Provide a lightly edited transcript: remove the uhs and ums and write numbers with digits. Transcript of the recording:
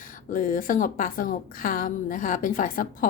หรือสงบปากสงบคำนะคะ เป็นฝ่าย support.